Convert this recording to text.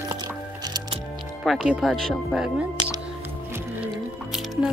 Brachiopod shell fragments.